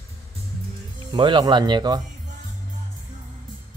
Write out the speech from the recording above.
Mới long lành nha các bác.